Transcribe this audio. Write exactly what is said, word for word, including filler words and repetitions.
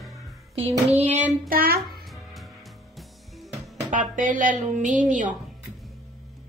Pimienta, papel aluminio.